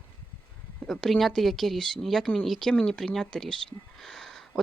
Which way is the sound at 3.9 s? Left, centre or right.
Centre.